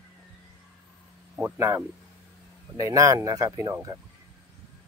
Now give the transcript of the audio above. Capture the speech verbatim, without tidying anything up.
มุดน้ำ ได้นานนะครับ พี่น้องครับ